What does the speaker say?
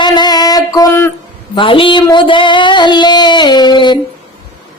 எனக்கும் வழி முதலே.